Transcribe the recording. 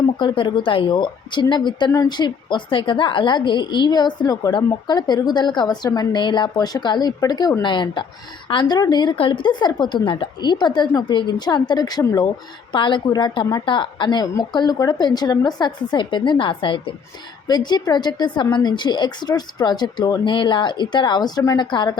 మొక్కలు పెరుగుతాయో చిన్న విత్తనం నుంచి వస్తాయి కదా, అలాగే ఈ వ్యవస్థలో కూడా మొక్కల పెరుగుదలకు అవసరమైన నేల, పోషకాలు ఇప్పటికే ఉన్నాయంట. అందులో నీరు కలిపితే సరిపోతుందట. ఈ పద్ధతిని ఉపయోగించి అంతరిక్షంలో పాలకూర, టమాటా అనే మొక్కలను కూడా పెంచడంలో సక్సెస్ అయిపోయింది నాసా అయితే. వెజ్జీ ప్రాజెక్టుకు సంబంధించి ఎక్స్ రూట్స్ ప్రాజెక్టులో నేల, ఇతర అవసరమైన కారకాలు.